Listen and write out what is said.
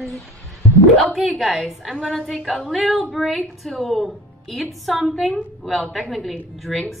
Okay guys, I'm gonna take a little break to eat something. Well, technically drink.